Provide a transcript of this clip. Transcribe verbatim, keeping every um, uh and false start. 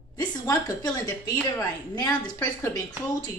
This is one could feeling defeated right now. This person could have been cruel to